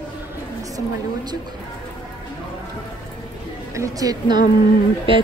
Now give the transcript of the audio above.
Самолетик. Лететь нам 5.